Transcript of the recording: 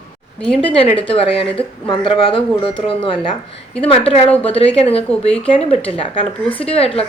വീണ്ടും ഞാൻ എടുത്തു പറയാണ്, ഇത് മന്ത്രവാദവും കൂടോത്രമൊന്നുമല്ല. ഇത് മറ്റൊരാളെ ഉപദ്രവിക്കാൻ നിങ്ങൾക്ക് ഉപയോഗിക്കാനും പറ്റില്ല. കാരണം പോസിറ്റീവായിട്ടുള്ള